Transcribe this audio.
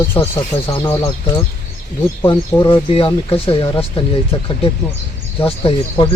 सकाळी आणावं लागतं दूध पण. पोरं बी आम्ही कसं या रस्त्याने यायचं, खड्डे जास्त हे पडलं.